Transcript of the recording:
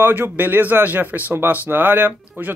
Áudio, beleza? Jefferson Basso na área. Hoje eu